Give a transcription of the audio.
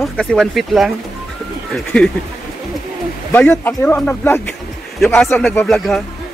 Kasi 1 feet lang. Bayot, ang iro ang nag-vlog. Yung aso ang nagba-vlog ha.